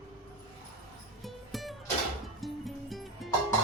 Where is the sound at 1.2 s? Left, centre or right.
Centre.